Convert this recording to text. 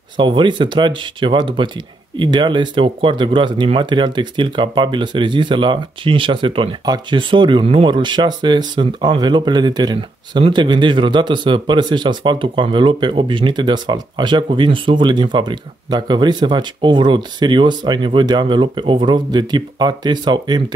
Sau vrei să tragi ceva după tine. Ideal este o coardă groasă din material textil capabilă să reziste la 5-6 tone. Accesoriul numărul 6 sunt anvelopele de teren. Să nu te gândești vreodată să părăsești asfaltul cu anvelope obișnuite de asfalt, așa cum vin SUV-urile din fabrică. Dacă vrei să faci off-road serios, ai nevoie de anvelope off-road de tip AT sau MT.